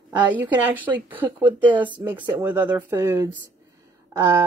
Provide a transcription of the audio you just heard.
You can actually cook with this, mix it with other foods.